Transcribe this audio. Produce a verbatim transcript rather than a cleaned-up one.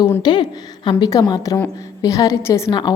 ఉంటే అంబిక మాత్రం విహారీ చేసిన.